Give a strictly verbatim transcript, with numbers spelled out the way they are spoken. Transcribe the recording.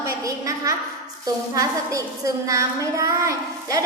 ไปติ๊กนะคะถุงพลาสติกซึมน้ำไม่ได้แล้ว